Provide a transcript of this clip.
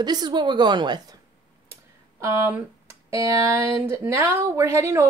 But this is what we're going with. And now we're heading over.